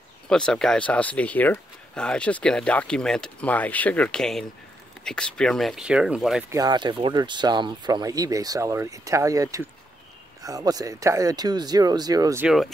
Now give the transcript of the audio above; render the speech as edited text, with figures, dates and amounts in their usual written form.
What's up, guys? Haaseti here. I'm just going to document my sugarcane experiment here and what I've got. I've ordered some from my eBay seller, Italia 2, what's it? Italia 20008.